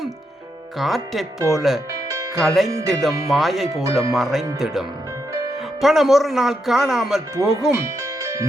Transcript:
காற்றைப் போல கலைந்திடும், மாயை போல மறைந்திடும். பணம் ஒரு நாள் காணாமல் போகும்.